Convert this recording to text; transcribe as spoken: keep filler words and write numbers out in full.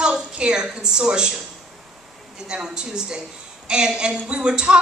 Healthcare Consortium. Did that on Tuesday. And, and we were talking.